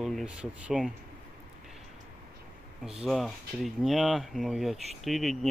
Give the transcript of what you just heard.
С отцом за 3 дня, но я 4 дня.